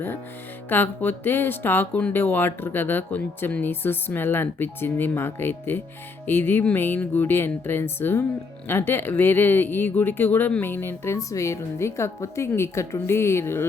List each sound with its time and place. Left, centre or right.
0.7 s speech: left
1.9 s speech: centre; by 13.7 s left